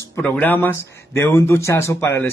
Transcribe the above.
Programas de Un Duchazo para la